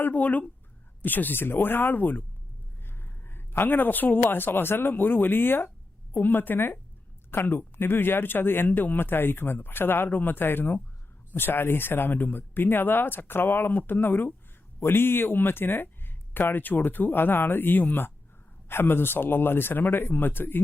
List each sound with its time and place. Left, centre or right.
0.0 s speech: left
2.8 s speech: left